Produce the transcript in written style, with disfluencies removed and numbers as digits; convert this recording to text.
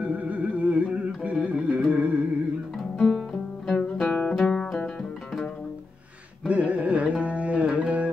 Ne.